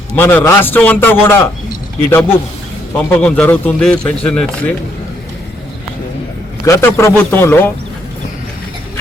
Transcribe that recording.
మన రాష్ట్రం అంతా కూడా ఈ డబ్బు పంపకం జరుగుతుంది పెన్షనర్స్. గత ప్రభుత్వంలో.